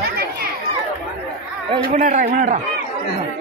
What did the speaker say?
இவனடா.